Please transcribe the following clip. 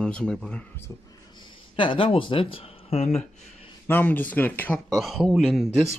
To my brother. So yeah, that was it. And now I'm just gonna cut a hole in this.